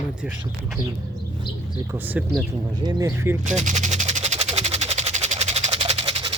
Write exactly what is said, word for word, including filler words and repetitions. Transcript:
Jeszcze tutaj tylko sypnę tu na ziemię chwilkę.